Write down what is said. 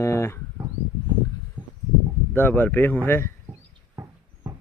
10-12 ભેહું હે.